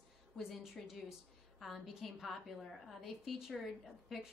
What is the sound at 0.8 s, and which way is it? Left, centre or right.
A woman's voice, centre.